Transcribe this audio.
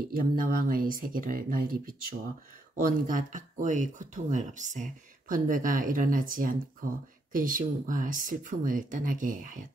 염라왕의 세계를 널리 비추어 온갖 악고의 고통을 없애 번뇌가 일어나지 않고 근심과 슬픔을 떠나게 하였다.